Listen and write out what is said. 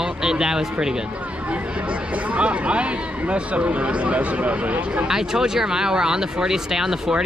And that was pretty good. I messed up the mess about it. I told Jeremiah we're on the 40, stay on the 40.